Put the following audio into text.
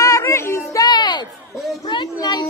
Buhari is dead. Break.